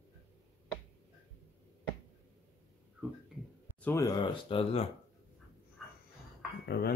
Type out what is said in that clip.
Så gör jag istället. Jag vet.